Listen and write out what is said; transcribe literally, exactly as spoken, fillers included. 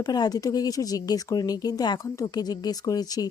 ব্যাপারে আদিত্যকে কিছু জিজ্ঞেস করিনি, কিন্তু এখন তোকে জিজ্ঞেস করেছি।